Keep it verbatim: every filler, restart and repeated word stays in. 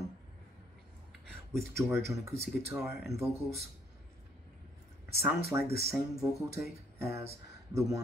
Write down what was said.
With George on acoustic guitar and vocals. Sounds like the same vocal take as the one.